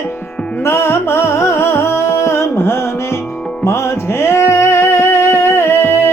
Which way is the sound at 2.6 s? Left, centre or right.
Left.